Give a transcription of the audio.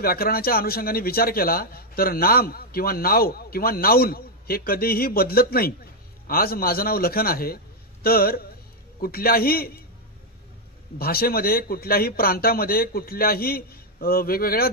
व्याकरणाच्या अनुषंगाने विचार केला तर नाम किंवा नाव किंवा नाऊन हे कधीही बदलत नाही. आज माझं नाव लखन आहे, तर कुठल्याही भाषेमध्ये, कुठल्याही प्रांतामध्ये, कुठल्याही वेगवेगळ्या.